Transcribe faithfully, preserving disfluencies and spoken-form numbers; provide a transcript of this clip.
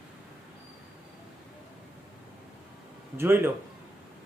જોઈ લો.